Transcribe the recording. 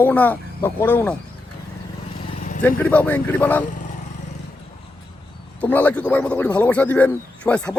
না বা করেও না। জেঙ্কড়ি পাবো এঙ্কড়ি বানাং। তোমরা একটু তোমার মতো করে ভালোবাসা দিবেন, সবাই সাপোর্ট।